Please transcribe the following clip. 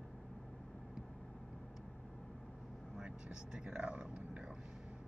I might just stick it out of the window.